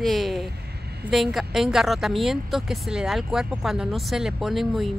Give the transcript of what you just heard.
De engarrotamientos que se le da al cuerpo cuando no se le pone en movimiento.